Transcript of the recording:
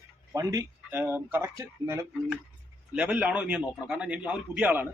വണ്ടി കറക്റ്റ് ലെവലിലാണോ എന്ന് ഞാൻ നോക്കണം. കാരണം ഞാൻ ഒരു പുതിയ ആളാണ്.